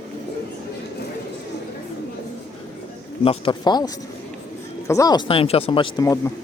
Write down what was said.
Доктор Фауст. Казав, останнім часом, бачите, модно.